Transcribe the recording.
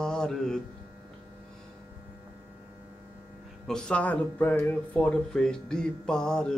No silent prayer for the faith departed.